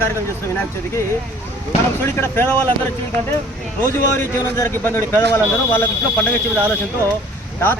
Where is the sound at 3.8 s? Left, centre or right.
Left.